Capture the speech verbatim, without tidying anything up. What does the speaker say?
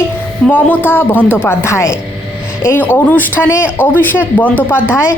মমতা বন্দ্যোপাধ্যায়। এই অনুষ্ঠানে অভিষেক বন্দ্যোপাধ্যায়।